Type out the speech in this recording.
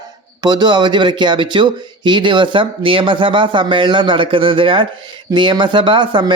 പൊതു അവധി പ്രഖ്യാപിച്ചു. ഈ ദിവസം നിയമസഭാ സമ്മേളനം നടക്കുന്നതിനാൽ നിയമസഭാ.